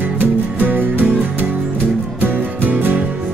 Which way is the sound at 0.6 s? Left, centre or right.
Right.